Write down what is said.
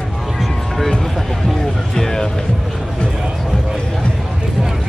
Shit's crazy. Looks like a pool. Yeah.